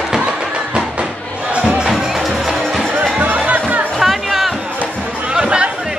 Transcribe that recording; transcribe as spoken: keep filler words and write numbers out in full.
Tanya.